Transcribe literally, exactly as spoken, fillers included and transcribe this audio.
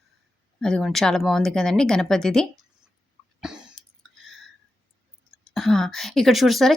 అదిగోండి, చాలా బాగుంది కదండి గణపతిది. ఇక్కడ చూసారా?